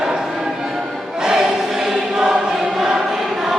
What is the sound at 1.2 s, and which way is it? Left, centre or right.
Choir, centre.